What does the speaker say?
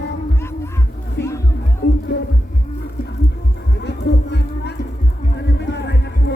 สิงห์อุบล นะครับพวกนั้น ยังไม่มารายงานตัว